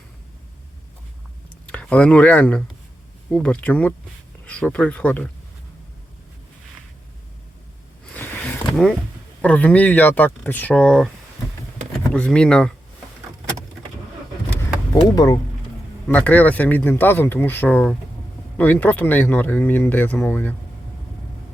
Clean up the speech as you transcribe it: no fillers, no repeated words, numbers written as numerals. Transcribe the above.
Але ну реально, Uber, чому, що происходит? Ну, розумію я так, що зміна по Uber накрилася мідним тазом, тому що, ну, він просто мене ігнорить, він мені не дає замовлення.